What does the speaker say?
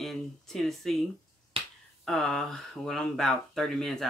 In Tennessee. Well, I'm about 30 minutes